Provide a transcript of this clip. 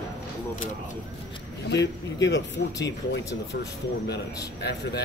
A little bit of it too. You gave up 14 points in the first 4 minutes. After that,